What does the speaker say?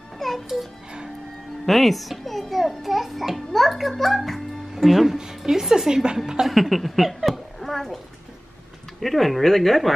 Daddy. Nice. Book. Yeah. You used to say bye-bye. Mommy. You're doing really good,